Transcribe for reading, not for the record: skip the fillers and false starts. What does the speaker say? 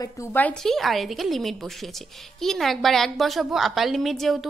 2/3, আর এদিকে লিমিট বসিয়েছি। কি না একবার এক বসাবো, আপার লিমিট যেহেতু।